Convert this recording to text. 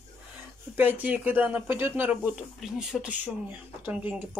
Опять ей, когда она пойдет на работу, принесет еще мне. Потом деньги.